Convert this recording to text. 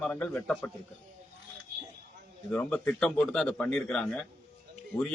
மரங்கள் வெட்டப்பட்டிருக்கிறது. இது ரொம்ப திட்டம் போட்டு தான் அதை பண்ணியிருக்கிறாங்க. உரிய.